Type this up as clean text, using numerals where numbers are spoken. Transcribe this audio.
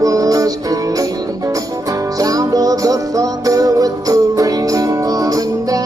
Was clean. Sound of the thunder with the rain falling down.